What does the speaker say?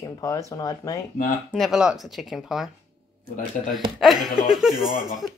Chicken pies when I had meat. No. Never liked a chicken pie. Well, they said they never liked you either.